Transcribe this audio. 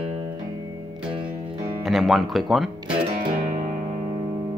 And then one quick one.